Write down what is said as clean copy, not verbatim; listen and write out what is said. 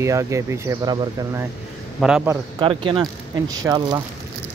आगे पीछे बराबर करना है। बराबर करके ना इंशाअल्लाह।